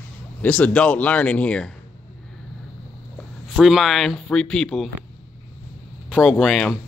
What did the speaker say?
This adult learning here. Free Mind, Free People program.